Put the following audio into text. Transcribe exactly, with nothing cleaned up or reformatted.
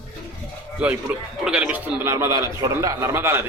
ఇగో ఇప్పుడు ఇప్పుడు కనిపిస్తుంది నర్మదా నది చూడండి, ఆ నర్మదా నది.